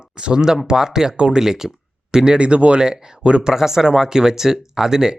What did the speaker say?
സ്വന്തം പാർട്ടി അക്കൗണ്ടിലേക്കും പിന്നീട് ഇതുപോലെ ഒരു പ്രഹസനമാക്കി വെച്ച് അതിനെ